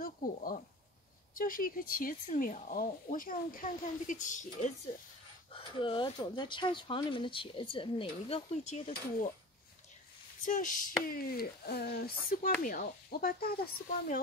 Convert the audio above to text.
的果，这是一颗茄子苗，我想看看这个茄子和长在菜床里面的茄子哪一个会结得多。这是丝瓜苗，我把大的丝瓜苗。